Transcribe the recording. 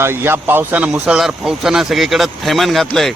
या पावसानं, मुसळधार पावसानं सगळीकडे थैमान घातलंय.